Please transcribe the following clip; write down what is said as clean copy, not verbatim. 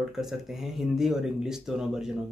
कर सकते हैं, हिंदी और इंग्लिश दोनों वर्जनों में।